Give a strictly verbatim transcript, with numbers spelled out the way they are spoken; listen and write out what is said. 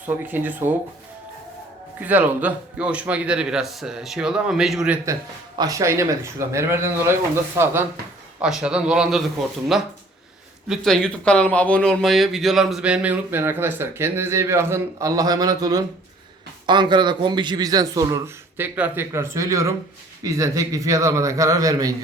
So, ikinci soğuk. Güzel oldu. Yoğuşma gideri biraz şey oldu ama mecburiyetten aşağı inemedik şurada mermerden dolayı, onu da sağdan aşağıdan dolandırdık hortumla. Lütfen YouTube kanalıma abone olmayı, videolarımızı beğenmeyi unutmayın arkadaşlar. Kendinize iyi bakın. Allah'a emanet olun. Ankara'da kombi işi bizden sorulur. Tekrar tekrar söylüyorum. Bizden teklif fiyat almadan karar vermeyin.